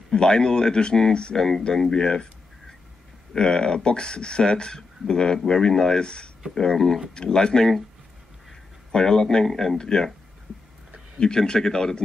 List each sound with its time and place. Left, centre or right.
0.1 s speech: centre
3.3 s speech: centre
8.9 s speech: centre
11.1 s speech: centre